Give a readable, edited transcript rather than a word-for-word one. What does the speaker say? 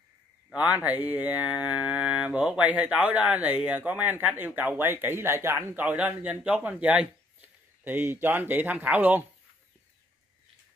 Đó thì bữa quay hơi tối đó thì có mấy anh khách yêu cầu quay kỹ lại cho anh coi đó, anh chốt anh chơi thì cho anh chị tham khảo luôn.